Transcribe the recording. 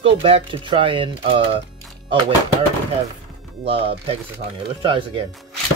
Go back to try and, oh wait, I already have Pegasus on here. Let's try this again.